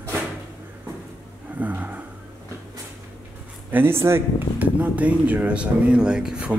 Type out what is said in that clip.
And it's like not dangerous. I mean, like for